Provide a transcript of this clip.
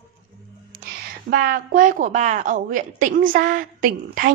Và quê của bà ở huyện Tĩnh Gia, tỉnh Thanh.